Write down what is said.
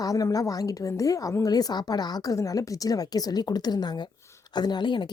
சாதனம்லாம் வாங்கிட்டு வந்து அவங்களே சாப்பாடு ஆக்குறதுனால ஃப்ரிட்ஜில் வைக்க சொல்லி கொடுத்துருந்தாங்க. அதனால எனக்கு.